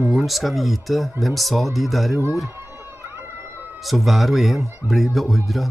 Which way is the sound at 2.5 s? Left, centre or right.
Right.